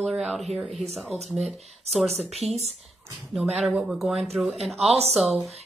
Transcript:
Out here. He's the ultimate source of peace, no matter what we're going through. And also,